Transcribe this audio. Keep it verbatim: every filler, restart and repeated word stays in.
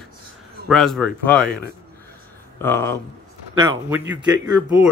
Raspberry Pi in it. Um, now, when you get your board,